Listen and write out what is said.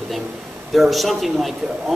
Them. There are something like